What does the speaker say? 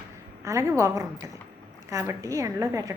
అలాగే ఒగరు ఉంటుంది. కాబట్టి ఎండలో పెట్టడం.